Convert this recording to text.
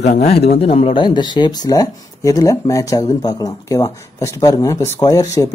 இது வந்து நம்மளோட இந்த ஷேப்ஸில் எதில் மேட்ச் ஆகுதுன்னு பார்க்கலாம். ஓகேவா? ஃபர்ஸ்ட் பாருங்க, இப்போ ஸ்கொயர் ஷேப்.